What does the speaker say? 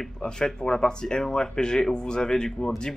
Faite pour la partie MMORPG où vous avez du coup 10